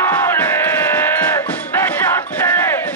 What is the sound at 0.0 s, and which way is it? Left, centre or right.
Music, centre.